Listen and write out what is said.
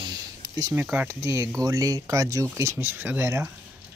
इसमें काट दिए गोले, काजू, किशमिश वगैरह।